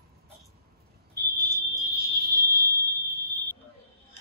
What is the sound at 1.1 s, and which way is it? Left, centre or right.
Fire alarm, right.